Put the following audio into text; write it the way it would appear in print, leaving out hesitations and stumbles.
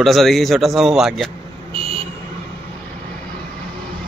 छोटा सा देखिए, छोटा सा वो भाग गया।